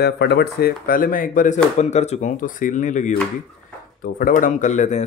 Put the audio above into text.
फटाफट से पहले मैं एक बार इसे ओपन कर चुका हूँ तो सील नहीं लगी होगी, तो फटाफट हम कर लेते हैं।